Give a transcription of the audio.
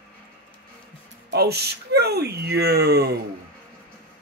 Oh, screw you!